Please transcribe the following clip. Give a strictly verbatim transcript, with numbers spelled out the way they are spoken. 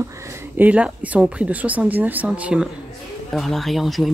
Et là, ils sont au prix de soixante-dix-neuf centimes. Alors là, rayon jouets.